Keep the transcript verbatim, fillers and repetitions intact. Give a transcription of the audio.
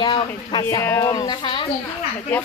ยวผักชะอมนะคะ ส่วนข้างหลังเป็น